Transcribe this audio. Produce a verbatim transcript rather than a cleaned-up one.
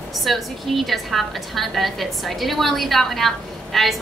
So zucchini does have a ton of benefits, so I didn't want to leave that one out. That is